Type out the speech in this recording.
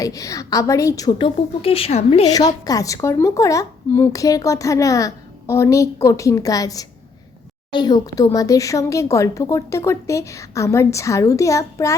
আবার এই ছোট পুপুকে সামলে সব কাজকর্ম করা মুখের কথা না, অনেক কঠিন কাজ। যাই হোক, তোমাদের সঙ্গে গল্প করতে করতে আমার ঝাড়ু দেওয়া প্রায়।